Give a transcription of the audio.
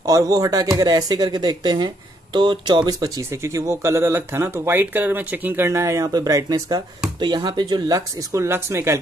और वो हटा के अगर ऐसे करके देखते हैं तो 24-25 है, क्योंकि वो कलर अलग था ना। तो व्हाइट कलर में चेकिंग करना है यहाँ पे ब्राइटनेस का। तो यहाँ पे जो लक्स, इसको लक्स में।